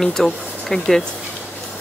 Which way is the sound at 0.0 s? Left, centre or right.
Centre.